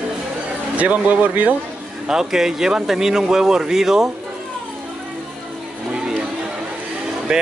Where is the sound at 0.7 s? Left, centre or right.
Right.